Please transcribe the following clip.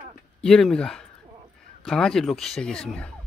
여름이가 강아지를 놓기 시작했습니다.